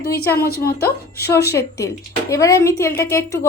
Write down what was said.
2 চামচ মতো সর্ষের তেল। এবারে আমি তেলটাকে একটু